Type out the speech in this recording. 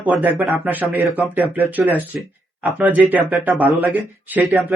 পর দেখবেন আপনার সামনে এরকম টেমপ্লেট চলে আসছে। আপনার যে টেমপ্লেটটা ভালো লাগে সেই টেমপ্লেট।